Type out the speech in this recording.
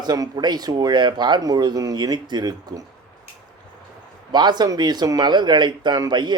வாசம் புடைசூழ பார்முழுதும் இனித்திருக்கும். வாசம் வீசும் மலர்களைத்தான் வைய.